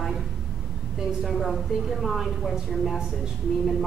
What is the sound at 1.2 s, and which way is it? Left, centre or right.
A woman's voice, centre.